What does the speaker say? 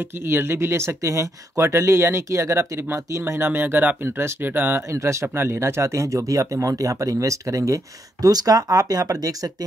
कि ईयरली भी ले सकते हैं, क्वार्टरली यानी कि अगर आप 3 महीना में अगर आप इंटरेस्ट अपना लेना चाहते हैं, जो भी आप अमाउंट यहाँ पर इन्वेस्ट करेंगे तो उसका आप यहाँ पर देख सकते हैं।